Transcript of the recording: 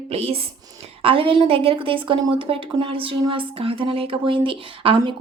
Please. అలివేలును దగ్గరకు తీసుకొని ముద్దు పెట్టుకున్నాడు శ్రీనివాస్. కాదనలేకపోయింది. ఆమె.